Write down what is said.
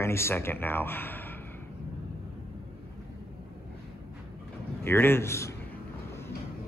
Any second now. Here it is.